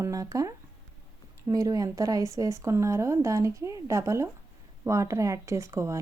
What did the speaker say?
మీరు ఎంత రైస్ వేసుకున్నారో దానికి double water add చేసుకోవాలి.